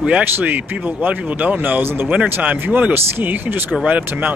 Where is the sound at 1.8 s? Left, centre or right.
Right.